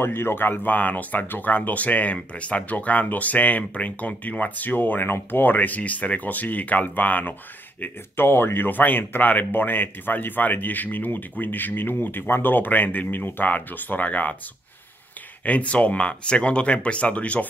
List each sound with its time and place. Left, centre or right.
0.0 s speech: left
1.2 s speech: left
1.5 s speech: left
7.8 s speech: left
15.4 s speech: left